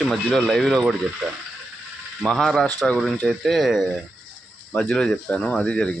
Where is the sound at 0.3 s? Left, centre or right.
Centre.